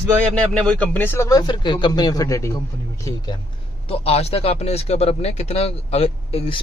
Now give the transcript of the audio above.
भाई अपने अपने वही कंपनी से लगवाया फिर कंपनी फिटेड ही? ठीक है। तो आज तक आपने इसके ऊपर अपने कितना अगर